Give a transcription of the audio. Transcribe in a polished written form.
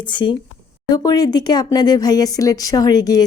দুপুরের দিকে আপনাদের ভাইয়া সিলেট শহরে গিয়ে।